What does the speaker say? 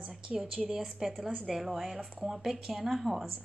Aqui eu tirei as pétalas dela, ó, ela ficou uma pequena rosa.